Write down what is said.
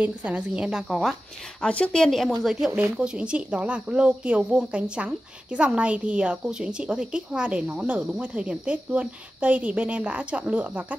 Cơ sở là gì em đang có. Trước tiên thì em muốn giới thiệu đến cô chú anh chị đó là lô kiều vuông cánh trắng. Cái dòng này thì cô chú anh chị có thể kích hoa để nó nở đúng vào thời điểm Tết luôn. Cây thì bên em đã chọn lựa và cắt.